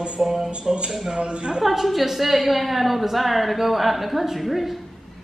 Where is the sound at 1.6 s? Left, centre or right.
Centre.